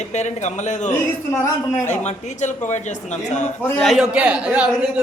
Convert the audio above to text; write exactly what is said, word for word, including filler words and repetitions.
పేరెంట్కి అమ్మలేదు. ఫ్రీగా ఇస్తున్నారా అంటున్నాను. అవి మన టీచర్లు ప్రొవైడ్ చేస్తున్నాం సార్. అయ్యి ఓకే. అయ్యో.